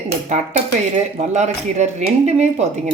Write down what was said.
இந்த தட்டைப்பயிறு வல்லாரக்கீரை ரெண்டுமே பார்த்தீங்கன்னா.